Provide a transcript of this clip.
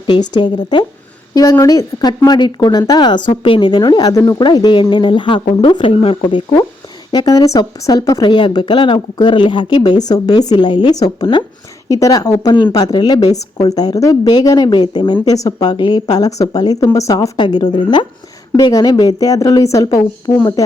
ಟೇಸ್ಟಿಯಾಗಿರುತ್ತೆ. ಇವಾಗ ನೋಡಿ, ಕಟ್ ಮಾಡಿ ಇಟ್ಕೊಂಡಂಥ ಸೊಪ್ಪೇನಿದೆ ನೋಡಿ, ಅದನ್ನು ಕೂಡ ಇದೇ ಎಣ್ಣೆಯಲ್ಲಿ ಹಾಕ್ಕೊಂಡು ಫ್ರೈ ಮಾಡ್ಕೋಬೇಕು. ಯಾಕಂದರೆ ಸೊಪ್ಪು ಸ್ವಲ್ಪ ಫ್ರೈ ಆಗಬೇಕಲ್ಲ, ನಾವು ಕುಕ್ಕರಲ್ಲಿ ಹಾಕಿ ಬೇಯಿಸಿಲ್ಲ ಇಲ್ಲಿ ಸೊಪ್ಪನ್ನ. ಈ ಥರ ಓಪನ್ ಪಾತ್ರೆಯಲ್ಲೇ ಬೇಯಿಸ್ಕೊಳ್ತಾ ಇರೋದು. ಬೇಗನೆ ಬೇಯುತ್ತೆ. ಮೆಂತ್ಯ ಸೊಪ್ಪಾಗಲಿ ಪಾಲಕ್ ಸೊಪ್ಪಾಗಲಿ ತುಂಬ ಸಾಫ್ಟ್ ಆಗಿರೋದ್ರಿಂದ ಬೇಗನೆ ಬೇಯುತ್ತೆ. ಅದರಲ್ಲೂ ಸ್ವಲ್ಪ ಉಪ್ಪು ಮತ್ತು